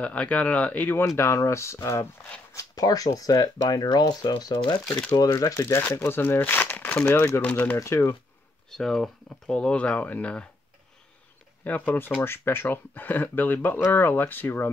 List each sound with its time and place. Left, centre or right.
0.0 s speech: left
1.1 s speech: left
2.5 s speech: left
5.3 s speech: left
5.8 s speech: left
7.2 s speech: left
7.4 s speech: left
7.7 s speech: left
8.6 s speech: centre
9.6 s speech: centre
11.6 s speech: left
12.2 s speech: left